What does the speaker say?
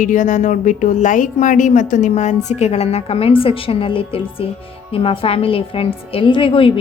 ವಿಡಿಯೋನ ನೋಡಿಬಿಟ್ಟು ಲೈಕ್ ಮಾಡಿ ಮತ್ತು ನಿಮ್ಮ ಅನಿಸಿಕೆಗಳನ್ನು ಕಮೆಂಟ್ ಸೆಕ್ಷನ್ನಲ್ಲಿ ತಿಳಿಸಿ. ನಿಮ್ಮ ಫ್ಯಾಮಿಲಿ, ಫ್ರೆಂಡ್ಸ್ ಎಲ್ರಿಗೂ ಈ